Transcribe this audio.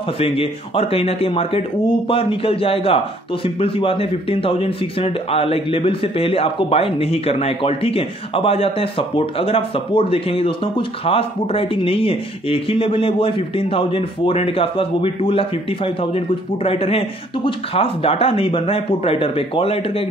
फंसेंगे और कहीं ना कहीं मार्केट ऊपर निकल जाएगा। तो सिंपल सी बात है, 15,600 लाइक लेवल से पहले आपको बाय नहीं करना है कॉल, ठीक है। अब आ जाते हैं सपोर्ट। अगर आप सपोर्ट देखेंगे दोस्तों, कुछ खास पुट राइटिंग नहीं है, एक ही लेवल है, वो है 15,400 के आसपास, वो भी 2,55,000 कुछ पुट राइटर हैं, तो कुछ खास डाटा नहीं बन रहा है पुट राइटर पे। कॉल राइटर का एक